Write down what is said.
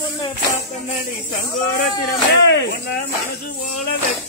உன்னை பார்த்த நடி தங்கோரத்தினமே, உன்னை மனசு போல.